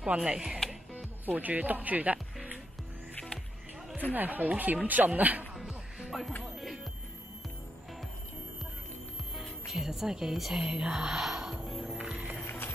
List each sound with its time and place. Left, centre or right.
0.2 s speech: right
1.2 s speech: right
4.1 s speech: right
5.6 s music: centre
9.4 s speech: centre
10.6 s speech: right
10.9 s speech: centre
11.5 s music: centre
11.8 s music: right